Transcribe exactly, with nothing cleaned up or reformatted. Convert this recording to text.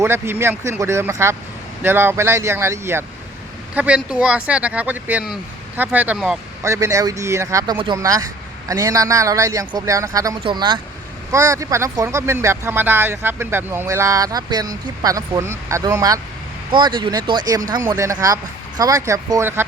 และพรีเมียมขึ้นกว่าเดิมนะครับ เดี๋ยวเราไปไล่เรียงรายละเอียด ถ้าเป็นตัว Z นะครับก็จะเป็นถ้าไฟตัดหมอกก็จะเป็น LED นะครับท่านผู้ชมนะ อันนี้หน้าหน้าเราไล่เรียงครบแล้วนะครับท่านผู้ชมนะ ก็ที่ปัดน้ำฝนก็เป็นแบบธรรมดานะครับ เป็นแบบหน่วงเวลา ถ้าเป็นที่ปัดน้ำฝนอัตโนมัติ ก็จะอยู่ในตัว M ทั้งหมดเลยนะครับคำว่า cab four นะครับ